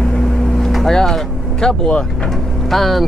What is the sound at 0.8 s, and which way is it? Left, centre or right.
Speech, centre.